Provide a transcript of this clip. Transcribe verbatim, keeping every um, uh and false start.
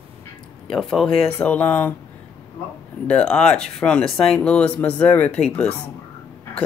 Your forehead so long, the arch from the Saint Louis, Missouri peoples.